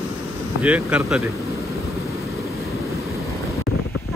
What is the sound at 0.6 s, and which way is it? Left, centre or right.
Speech, centre.